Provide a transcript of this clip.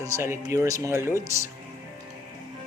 And silent viewers, mga lods.